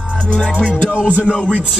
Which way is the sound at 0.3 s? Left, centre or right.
Centre.